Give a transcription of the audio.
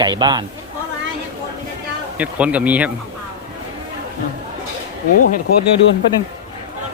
ก่บ้าน เห็ดโคนก็มีครับ โอ้เห็ดโคนเดี๋ยวดูแป๊บนึง